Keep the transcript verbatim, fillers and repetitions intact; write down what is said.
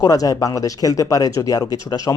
করা যায় বাংলাদেশ খেলতে পারে যদি আরো কিছুটা সময়।